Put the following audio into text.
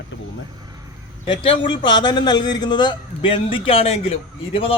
പോകുന്നത്. ഏറ്റവും കൂടുതൽ പ്രാധാന്യം നൽകിയിരിക്കുന്നത് ബന്ദിക്കാണെങ്കിലും 20.